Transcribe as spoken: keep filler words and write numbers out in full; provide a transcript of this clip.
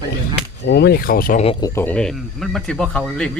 ไปเรียนนะ โอ้ไม่เข้าสองหกตรงๆเลย อืมมันมันสิบ่เข้าเลข